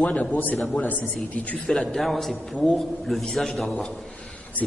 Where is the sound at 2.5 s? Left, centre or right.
Left.